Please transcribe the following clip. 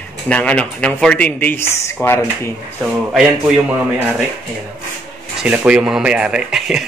Ng 14 days quarantine. So, ayan po yung mga may-ari. Ayan. Sila po yung mga may-ari.